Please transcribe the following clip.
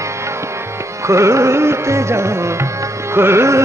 खुलते जाओ।